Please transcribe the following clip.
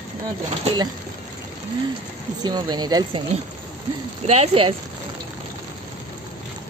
No, tranquila. Hicimos venir al señor. Gracias.